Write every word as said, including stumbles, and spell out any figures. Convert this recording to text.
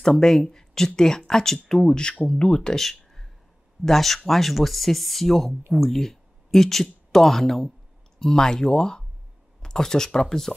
Também de ter atitudes, condutas das quais você se orgulhe e te tornam maior aos seus próprios olhos.